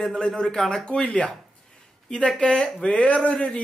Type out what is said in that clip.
എന്നുള്ളതിനൊരു കണക്കുമില്ല. ഇതൊക്കെ വേറൊരു